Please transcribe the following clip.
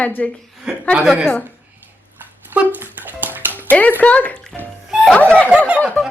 Verecek. Hadi Hadi Enes. bakalım. Enes kalk.